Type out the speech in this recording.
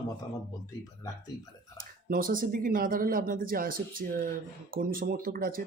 মতামত বলতেই পারে, রাখতেই পারে তারা। নওশাদ সিদ্দিকী না দাঁড়ালে আপনাদের যে আইএসএফ কর্মী সমর্থকরা আছে।